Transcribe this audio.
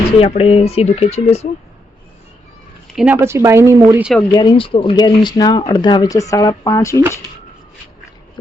છે આપણે સીધું ખેંચી લઈશું. એના પછી બાયની મોરી છે 11 ઇંચ, તો 11 ઇંચના અડધા આવે છે 5.5 ઇંચ.